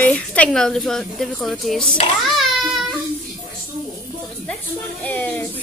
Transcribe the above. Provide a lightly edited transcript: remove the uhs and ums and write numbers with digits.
Technical difficulties. So this next one is.